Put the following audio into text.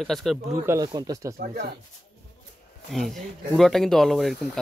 কাজ করা blue colour contrast আছে নিচে। এই পুরোটা কিন্তু অল ওভার এরকম।